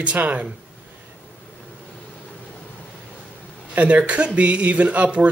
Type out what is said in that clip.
Time. And there could be even upwards.